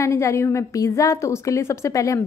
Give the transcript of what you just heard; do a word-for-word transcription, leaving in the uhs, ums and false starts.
बनाने जा रही हूँ मैं पिज़्ज़ा। तो उसके लिए सबसे पहले हम।